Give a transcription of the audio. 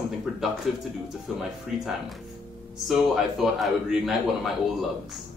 Something productive to do to fill my free time with. So I thought I would reignite one of my old loves,